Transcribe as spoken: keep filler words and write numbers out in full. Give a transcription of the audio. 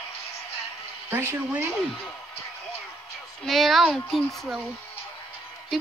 That should have went in. Man, I don't think so.